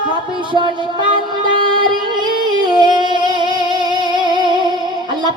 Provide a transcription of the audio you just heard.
হবে বান্দারে। আল্লাহ।